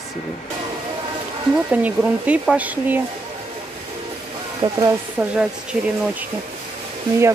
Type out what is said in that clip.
Вот они, грунты пошли. Как раз сажать череночки. Но я